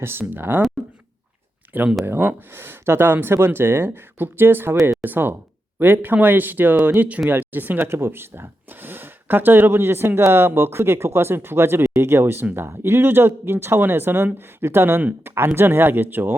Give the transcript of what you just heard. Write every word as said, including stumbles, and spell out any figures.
했습니다. 이런 거예요. 자, 다음 세 번째, 국제사회에서 왜 평화의 실현이 중요할지 생각해 봅시다. 각자 여러분 이제 생각 뭐 크게 교과서는 두 가지로 얘기하고 있습니다. 인류적인 차원에서는 일단은 안전해야겠죠.